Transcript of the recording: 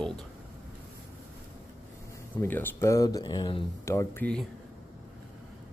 Let me guess, bed and dog pee.